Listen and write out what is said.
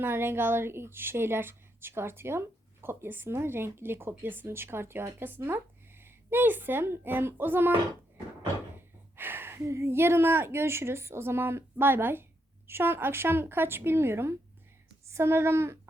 Rengarenk şeyler çıkartıyor. Kopyasını, renkli kopyasını çıkartıyor arkasından. Neyse, o zaman yarına görüşürüz. O zaman bay bay. Şu an akşam kaç bilmiyorum. Sanırım.